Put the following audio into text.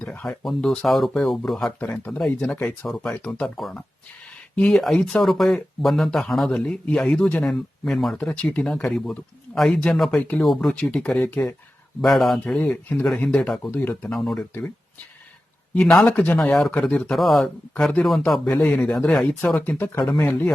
1,000 ರೂಪಾಯಿ ಒಬ್ರು ಹಾಕ್ತಾರೆ ಅಂತಂದ್ರೆ 5 ಜನಕ್ಕೆ 5,000 ರೂಪಾಯಿ ಆಯ್ತು ಅಂತ ಅನ್ಕೊಳ್ಳೋಣ. ಈ 5,000 ರೂಪಾಯಿ ಬಂದಂತ ಹಣದಲ್ಲಿ ಈ 5 ಜನ ಏನ್ ಮಾಡ್ತಾರೆ, ಚೀಟಿನ ಕರಿಬಹುದು. 5 ಜನರ ಪೈಕಿಲಿ ಒಬ್ರು ಚೀಟಿ ಕರೆಯಕ್ಕೆ ಬೇಡ ಅಂತ ಹೇಳಿ ಹಿಂದೇಟ್ ಹಾಕೋದು ಇರುತ್ತೆ, ನಾವು ನೋಡಿರ್ತೀವಿ. ಈ 4 ಜನ ಯಾರು ಕರೆದಿರ್ತಾರೋ ಆ ಕರೆದಿರುವಂತಹ ಬೆಲೆ ಏನಿದೆ ಅಂದ್ರೆ 5,000ಕ್ಕಿಂತ ಕಡಿಮೆಯಲ್ಲಿ.